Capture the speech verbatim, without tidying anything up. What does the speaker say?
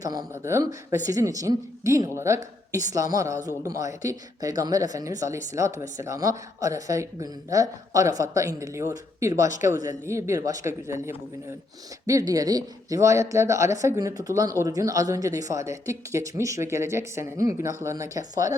Tamamladım ve sizin için din olarak İslam'a razı oldum ayeti Peygamber Efendimiz Aleyhisselatü Vesselam'a Arefe gününde Arafat'ta indiriliyor. Bir başka özelliği, bir başka güzelliği bugünün. Bir diğeri rivayetlerde Arefe günü tutulan orucun az önce de ifade ettik, geçmiş ve gelecek senenin günahlarına kefaret.